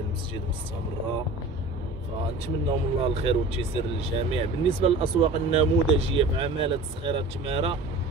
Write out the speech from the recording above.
المسجد مستمرة، فنتمنى من الله الخير والتيسير للجميع. بالنسبة للاسواق النموذجيه في عماله الصخيرات تماره.